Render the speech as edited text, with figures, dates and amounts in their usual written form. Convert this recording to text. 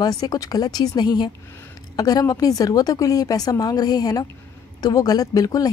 से कुछ गलत चीज़ नहीं है। अगर हम अपनी ज़रूरतों के लिए पैसा मांग रहे हैं ना, तो वो गलत बिल्कुल नहीं।